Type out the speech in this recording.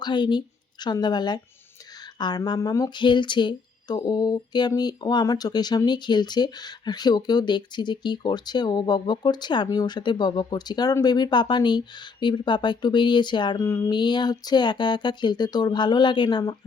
খাইনি সন্ধ্যাবেলায়। আর মাম্মামও খেলছে, তো ও আমার চোখের সামনেই খেলছে আর কি, ওকেও দেখছি যে কী করছে। ও বকবক করছে, আমি ওর সাথে বকবক করছি, কারণ বেবির পাপা নেই, বেবির পাপা একটু বেরিয়েছে। আর মেয়ে হচ্ছে একা একা খেলতে তো ওর ভালো লাগে না।